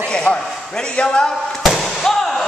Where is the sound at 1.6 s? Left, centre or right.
Centre.